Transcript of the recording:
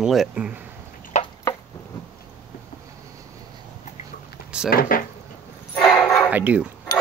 lit. So, I do.